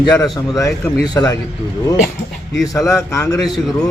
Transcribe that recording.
ಬಂಜಾರ ಸಮುದಾಯಕ್ಕೆ ಮೀಸಲಾಗಿತ್ತು ಇದು. ಈ ಸಲ ಕಾಂಗ್ರೆಸ್ಸಿಗರು.